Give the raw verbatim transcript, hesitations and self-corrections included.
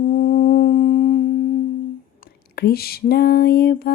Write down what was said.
কৃষ্ণায়।